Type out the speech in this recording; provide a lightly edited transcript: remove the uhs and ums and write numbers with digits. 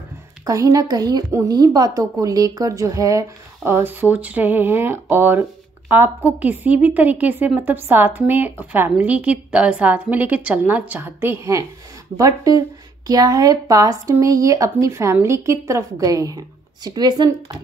कहीं ना कहीं उन्हीं बातों को लेकर जो है सोच रहे हैं और आपको किसी भी तरीके से मतलब साथ में फैमिली की साथ में लेके चलना चाहते हैं। बट क्या है, पास्ट में ये अपनी फैमिली की तरफ गए हैं। सिचुएशन।